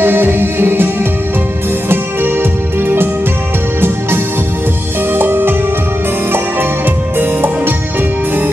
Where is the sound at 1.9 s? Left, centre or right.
Right.